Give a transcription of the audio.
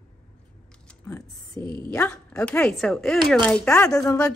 Let's see. Yeah. Okay. So, ew, you're like, that doesn't look